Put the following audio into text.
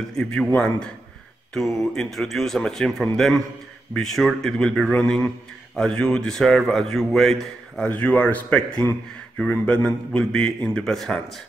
If you want to introduce a machine from them, be sure it will be running as you deserve, as you wait, as you are expecting. Your investment will be in the best hands.